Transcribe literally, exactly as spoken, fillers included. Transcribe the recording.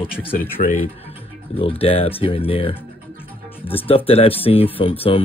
Tricks of the trade, little dabs here and there. The stuff that I've seen from some.